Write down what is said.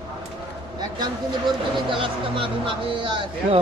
एक काम कीनी बोल, तुम्ही गलास का माफी माफी।